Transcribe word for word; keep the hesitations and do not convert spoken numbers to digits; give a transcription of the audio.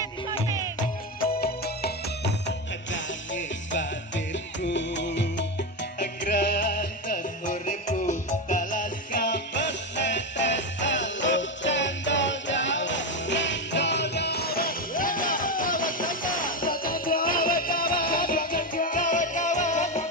Nangis batinku, grantes uripku, balas ngapes netes eluk cendol dawet, cendol dawet, cendol dawet, dawet, dawet, dawet, dawet.